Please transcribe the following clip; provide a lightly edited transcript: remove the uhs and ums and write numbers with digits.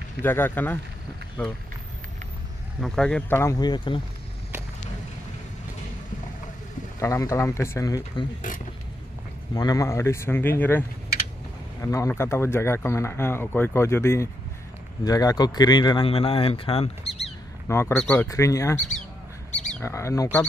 ᱡᱟᱭᱜᱟ ᱠᱟᱱᱟ᱾ ᱟᱫᱚ ᱱᱚᱝᱠᱟ ᱜᱮ ᱛᱟᱲᱟᱢ ᱦᱩᱭ ᱟᱠᱟᱱᱟ, ᱛᱟᱲᱟᱢ ᱛᱟᱲᱟᱢ ᱛᱮ ᱥᱮᱱ ᱦᱩᱭᱩᱜ ᱠᱟᱱᱟ᱾ ᱢᱚᱱᱮ ᱢᱟ ᱟᱹᱰᱤ ᱥᱟᱺᱜᱤᱧ ᱨᱮ᱾ ᱟᱨ ᱱᱚᱜᱼᱚ ᱱᱚᱝᱠᱟ ᱛᱟᱵᱚ ᱡᱟᱭᱜᱟ ᱠᱚ ᱢᱮᱱᱟᱜᱼᱟ᱾ ᱚᱠᱚᱭ ᱠᱚ ᱡᱩᱫᱤ ᱡᱟᱭᱜᱟ ᱠᱚ ᱠᱤᱨᱤᱧ ᱨᱮᱱᱟᱝ ᱢᱮᱱᱟᱜᱼᱟ, ᱮᱱᱠᱷᱟᱱ ᱱᱚᱣᱟ ᱠᱚᱨᱮ ᱠᱚ ᱟᱹᱠᱷᱨᱤᱧᱮᱜᱼᱟ᱾ ᱟᱨ ᱱᱚᱝᱠᱟ ᱫᱚ᱾